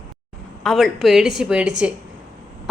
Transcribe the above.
അവൾ പേടിച്ച് പേടിച്ച്.